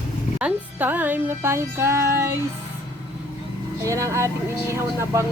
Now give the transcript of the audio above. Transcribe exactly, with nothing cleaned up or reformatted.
Lunch time na tayo, guys. Ayan ang ating inihaw na bang.